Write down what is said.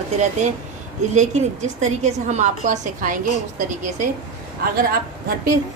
करते रहते हैं, लेकिन जिस तरीके से हम आपको आज सिखाएंगे उस तरीके से अगर आप घर पे।